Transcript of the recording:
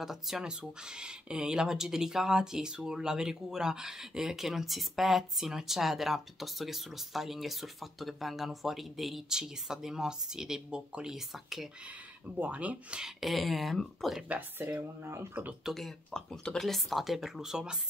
Idratazione, su i lavaggi delicati, sull'avere cura che non si spezzino, eccetera, piuttosto che sullo styling e sul fatto che vengano fuori dei ricci, chissà dei mossi, dei boccoli, chissà che buoni, potrebbe essere un prodotto che appunto per l'estate, per l'uso massivo.